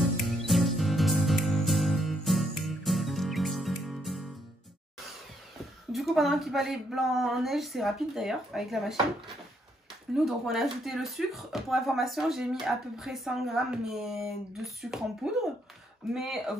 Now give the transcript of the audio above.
Du coup, pendant qu'il bat les blancs en neige, c'est rapide d'ailleurs avec la machine. Nous, donc, on a ajouté le sucre. Pour information, j'ai mis à peu près 100 grammes mais de sucre en poudre. Mais